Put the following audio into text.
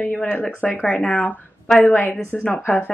Show you what it looks like right now. By the way, this is not perfect.